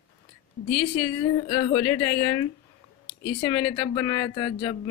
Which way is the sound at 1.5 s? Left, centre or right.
Centre.